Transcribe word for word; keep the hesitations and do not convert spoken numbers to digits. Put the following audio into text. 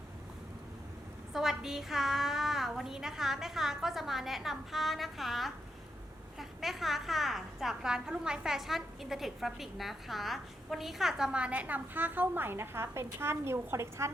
สวัสดีค่ะ วันนี้นะคะแม่ค้าก็จะมาแนะนำผ้านะคะ แม่ค้าค่ะ จากร้านผ้าลูกไม้แฟชั่นอินเตอร์เทคแฟบริกนะคะ วันนี้ค่ะจะมาแนะนำผ้าเข้าใหม่นะคะ เป็นผ้า New Collection.